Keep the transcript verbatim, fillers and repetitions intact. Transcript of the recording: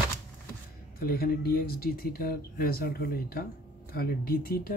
তাহলে এখানে dx D থিটার রেজাল্ট হলো এটা। তাহলে ডি থিটা।